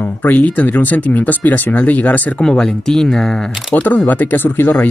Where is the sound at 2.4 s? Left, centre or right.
Centre.